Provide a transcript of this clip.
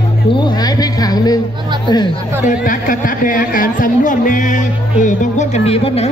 หูหายไปข้างหนึ่ง ตัดก็ตัดแน่ อาการสำรวมแน่ บางคนก็หนีบหนัง